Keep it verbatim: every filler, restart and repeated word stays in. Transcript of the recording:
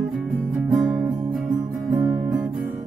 (no speech)